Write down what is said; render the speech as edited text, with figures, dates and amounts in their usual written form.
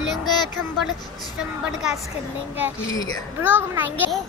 लेंगे, ठंबड़ स्टम्बड़ घास कर लेंगे। ठीक है। ब्लॉग बनाएंगे।